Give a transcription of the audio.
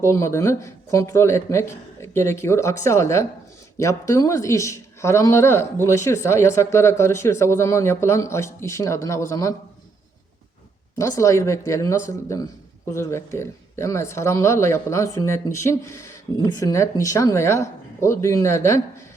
Olmadığını kontrol etmek gerekiyor. Aksi halde yaptığımız iş haramlara bulaşırsa, yasaklara karışırsa o zaman yapılan işin adına o zaman nasıl hayır bekleyelim, nasıl, değil mi, huzur bekleyelim? Demez. Haramlarla yapılan sünnet, nişan veya o düğünlerden.